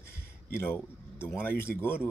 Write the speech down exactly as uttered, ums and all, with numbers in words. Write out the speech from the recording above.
You know, the one I usually go to.